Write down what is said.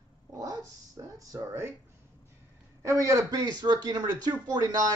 Well, that's all right. And we got a base rookie number to 249,